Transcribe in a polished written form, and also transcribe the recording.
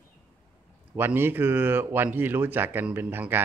วันนี้คือวันที่รู้จักกันเป็นทางการ